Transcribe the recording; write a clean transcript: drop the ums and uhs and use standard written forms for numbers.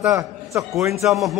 Ta, chakao cha ma.